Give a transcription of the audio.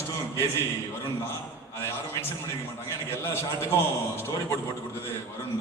KG Varun தான். அதை யாரும் மென்ஷன் பண்ணிருக்க மாட்டாங்க. எனக்கு எல்லா ஷாட்டுக்கும் ஸ்டோரி போர்டு போட்டு கொடுத்தது வருண்.